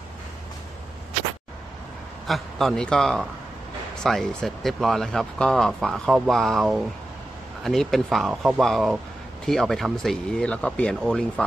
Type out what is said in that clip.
อ่ะตอนนี้ก็ ใส่เสร็จเรียบร้อยแล้วครับ ก็ฝาครอบวาล์ว อันนี้เป็นฝาครอบวาล์วที่เอาไปทำสี แล้วก็เปลี่ยน O-ring ฝา